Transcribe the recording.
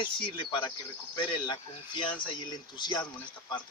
Decirle para que recupere la confianza y el entusiasmo en esta parte?